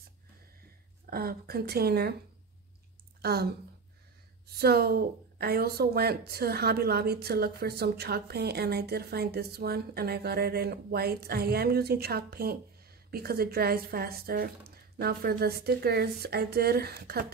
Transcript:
Container. So I also went to Hobby Lobby to look for some chalk paint, and I did find this one, and I got it in white. I am using chalk paint because it dries faster. Now for the stickers, I did cut